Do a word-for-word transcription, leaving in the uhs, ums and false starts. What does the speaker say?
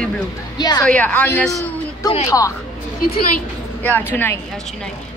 Blue. Yeah. So yeah, Agnes, don't talk. See you tonight. Yeah, tonight. Yeah, tonight.